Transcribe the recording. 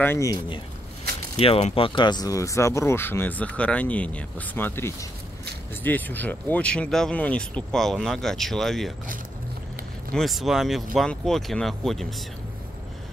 Захоронение. Я вам показываю заброшенные захоронения. Посмотрите. Здесь уже очень давно не ступала нога человека. Мы с вами в Бангкоке находимся.